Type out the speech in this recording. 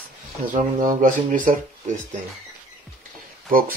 SmackDown Blazing Blizzard, box.